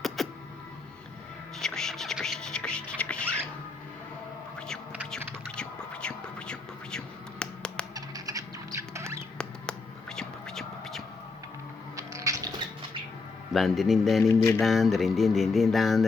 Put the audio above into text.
Cici kuş, cici kuş, cici kuş, cici kuş. Babacım, babacım, babacım, babacım, babacım, babacım. Babacım, babacım, babacım. Dan din din din din dan din din din din dan.